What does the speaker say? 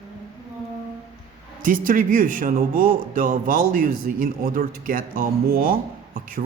Distribution of the values in order to get a more accurate.